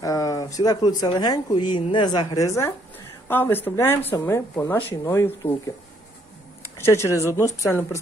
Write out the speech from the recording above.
Всегда крутиться легенько, її не загризе, а виставляємося ми по нашій новій втулці. Ще через одну спеціальну.